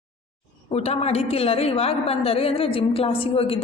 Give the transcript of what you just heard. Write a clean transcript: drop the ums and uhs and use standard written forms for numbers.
ಊಟ ಮಾಡಿದ್ದಿಲ್ಲ ರೀ, ಇವಾಗ ಬಂದರೆ ಅಂದರೆ ಜಿಮ್ ಕ್ಲಾಸಿಗೆ ಹೋಗಿದ್ದ.